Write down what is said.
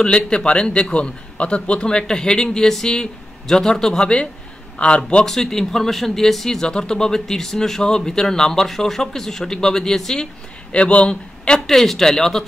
লিখতে পারেন। দেখুন, অর্থাৎ প্রথমে একটা হেডিং দিয়েছি যথার্থভাবে, আর box with information দিয়েছি যথার্থভাবে, তীরচিহ্ন সহ, ভিতরের নাম্বার সহ সব কিছু সঠিকভাবে দিয়েছি এবং একটা স্টাইলে, অর্থাৎ।